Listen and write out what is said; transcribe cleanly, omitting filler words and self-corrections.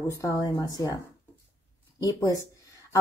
Gustado demasiado. Y pues.